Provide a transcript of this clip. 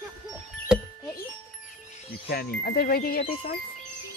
You can eat. Are they ready yet, these ones?